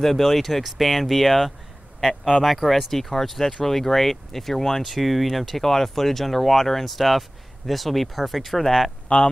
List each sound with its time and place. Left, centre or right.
0.0 s speech: centre
4.8 s speech: centre